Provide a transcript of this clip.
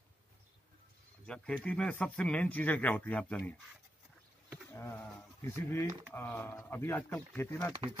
जब खेती में सबसे मेन चीज़ें क्या होती हैं आप जानिए। किसी भी अभी आजकल खेती ना, खेती।